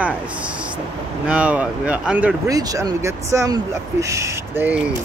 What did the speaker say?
Nice. Now we are under the bridge and we get some blackfish today.